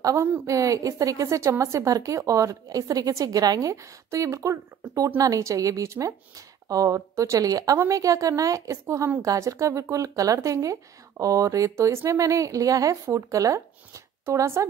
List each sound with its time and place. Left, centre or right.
0.0 s a woman's voice: right